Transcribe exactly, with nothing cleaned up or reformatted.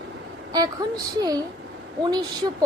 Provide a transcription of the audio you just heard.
এখন সে উনিশশো।